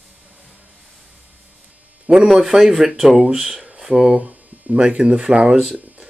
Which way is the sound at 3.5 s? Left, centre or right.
Right.